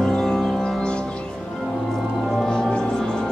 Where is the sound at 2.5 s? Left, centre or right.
Centre.